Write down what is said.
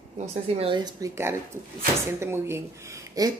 No sé si me doy a explicar, esto se siente muy bien.